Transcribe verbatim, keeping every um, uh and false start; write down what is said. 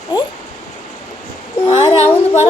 ഏ? ആരാവൂന്ന് പറ.